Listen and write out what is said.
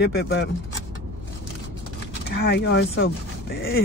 Dip it, but God, y'all, it's so big.